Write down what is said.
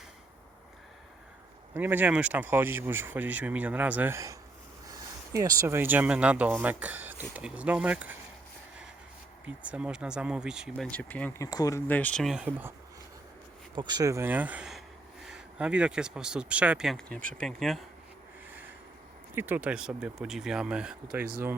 No nie będziemy już tam wchodzić, bo już wchodziliśmy milion razy. I jeszcze wejdziemy na domek. Tutaj jest domek. Pizzę można zamówić i będzie pięknie. Kurde, jeszcze mnie chyba pokrzywy, nie? A widok jest po prostu przepięknie, przepięknie. I tutaj sobie podziwiamy. Tutaj zoom.